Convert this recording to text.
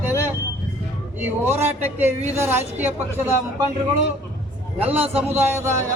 ಈ ಹೋರಾಟಕ್ಕೆ ವಿವಿಧ ರಾಜಕೀಯ ಪಕ್ಷದ ಮುಖಂಡರುಗಳು, ಎಲ್ಲ ಸಮುದಾಯದ.